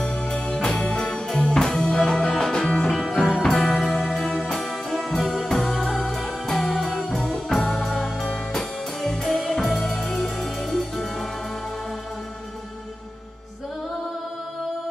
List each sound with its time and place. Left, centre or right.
0.0 s music: centre
2.9 s music: centre
7.3 s organ: centre
7.7 s music: centre